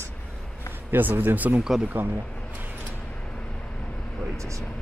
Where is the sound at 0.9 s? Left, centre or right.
Right.